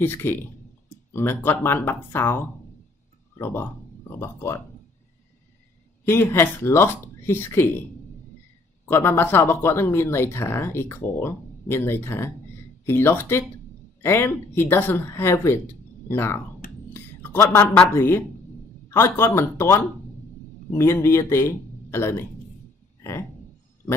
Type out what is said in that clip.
His key មិនគាត់បានបាត់សោរបស់គាត់។ He has lost his key. គាត់បានបាត់សោរបស់គាត់នឹងមានន័យថា equal មានន័យថា he lost it and he doesn't have it now. គាត់បានបាត់វាហើយគាត់មិនទាន់មានវាទេឥឡូវនេះហ៎។